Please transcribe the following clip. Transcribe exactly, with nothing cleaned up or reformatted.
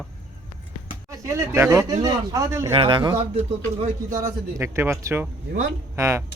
দেখো, এখানে দেখো, দেখতে পাচ্ছ। হ্যাঁ।